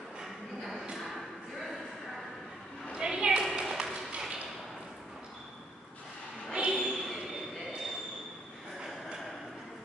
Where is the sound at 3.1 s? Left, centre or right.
Centre.